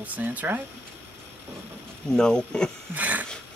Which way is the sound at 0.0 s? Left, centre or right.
Right.